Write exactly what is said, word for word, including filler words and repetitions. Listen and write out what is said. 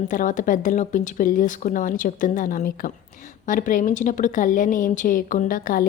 తర్వాత పెద్దలను ఒప్పించి పెళ్లి చేసుకున్నామని చెప్తుంది అనామిక. మరి ప్రేమించినప్పుడు కళ్యాణ్ ఏం చేయకుండా ఖాళీ.